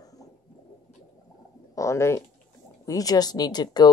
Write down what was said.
We just need to go